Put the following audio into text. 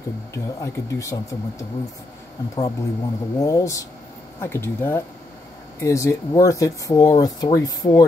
I could do something with the roof and probably one of the walls. I could do that. Is it worth it for a 340?